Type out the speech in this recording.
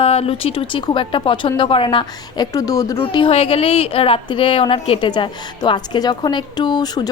লুচি Tucci খুব একটা পছন্দ করে না, একটু দুধ রুটি হয়ে গেলেই রাত্রিরে ওনার কেটে যায়। তো আজকে যখন একটু সুযোগ